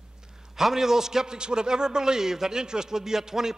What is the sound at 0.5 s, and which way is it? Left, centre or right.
A man's voice, centre.